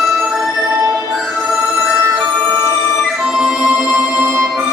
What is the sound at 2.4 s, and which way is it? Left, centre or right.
Music, right.